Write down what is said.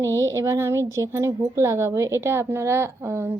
এবার আমি যেখানে হুক লাগাবো, এটা আপনারা